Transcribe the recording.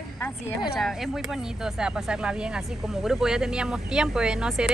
Así es, mucha, es muy bonito, o sea, pasarla bien así como grupo. Ya teníamos tiempo de no hacer